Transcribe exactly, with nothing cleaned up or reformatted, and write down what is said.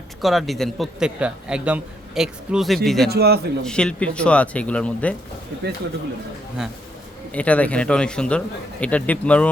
করা ডিজাইন, প্রত্যেকটা একদম এক্সক্লুসিভ ডিজাইন, শিল্পীর ছোঁয়া আছে এগুলোর মধ্যে। হ্যাঁ, এটা দেখেন, এটা অনেক সুন্দর, এটা ডিপ মারুন।